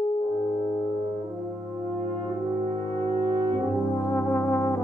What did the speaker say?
(no speech)